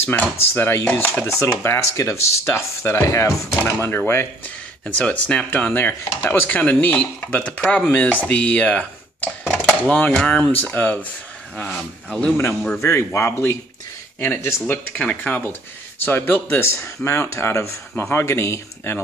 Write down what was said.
Mounts that I use for this little basket of stuff that I have when I'm underway. And so it snapped on there. That was kind of neat, but the problem is the long arms of aluminum were very wobbly, and it just looked kind of cobbled. So I built this mount out of mahogany and